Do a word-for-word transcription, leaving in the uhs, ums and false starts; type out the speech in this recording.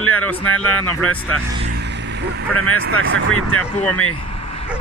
Gulligare och snällare än de flesta. För det mesta så skiter jag på mig.